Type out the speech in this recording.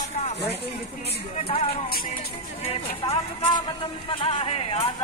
ये प्रताप का वतन पला है।